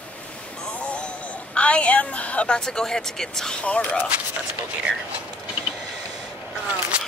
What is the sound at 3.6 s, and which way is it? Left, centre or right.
Speech, left.